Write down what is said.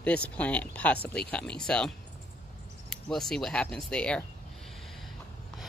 This plant possibly coming. So we'll see what happens there.